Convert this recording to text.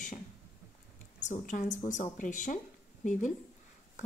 So transpose operation we will